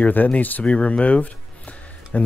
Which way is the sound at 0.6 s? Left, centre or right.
Left.